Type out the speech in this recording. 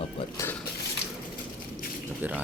Apat na piraso.